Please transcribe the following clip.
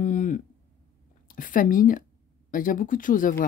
Famine. Il y a beaucoup de choses à voir.